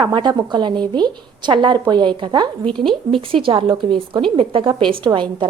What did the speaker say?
టమాటా ముక్కలు అనేవి చల్లారిపోయాయి కదా, వీటిని మిక్సీ జార్లోకి వేసుకొని మెత్తగా పేస్ట్ అయిన